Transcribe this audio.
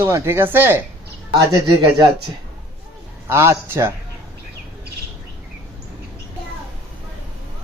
ঠিক আছে? আচ্ছা ঠিক আছে, আচ্ছা আচ্ছা।